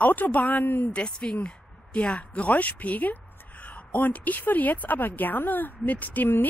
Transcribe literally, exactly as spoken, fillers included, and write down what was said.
Autobahn, deswegen der Geräuschpegel. Und ich würde jetzt aber gerne mit dem